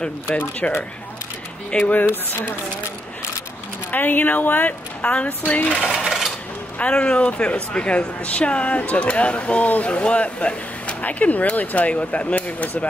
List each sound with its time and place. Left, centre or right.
1.7 s speech: centre
2.0 s speech: left
3.9 s speech: left
5.0 s a woman's voice: left
5.4 s speech: left
6.0 s coin: centre
6.8 s a woman's voice: left
11.9 s a woman's voice: left